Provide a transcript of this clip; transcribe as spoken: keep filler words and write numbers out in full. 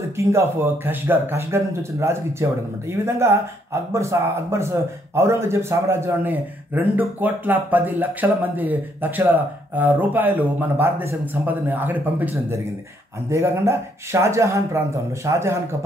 King of Kashgar, Kashgar నుంచి వచ్చిన రాజుకి ఇచ్చేవాడు అనమాట. ఈ విధంగా అక్బర్ సా అక్బర్ ఔరంగజేబ్ సామ్రాజ్యాన్ని రెండు కోట్ల పది లక్షల మంది లక్షల రూపాయలు మన భారతదేశం సంపదని అక్కడికి పంపించడం జరిగింది. అంతేకాకుండా షాజహాన్ ప్రాంతంలో షాజహాన్.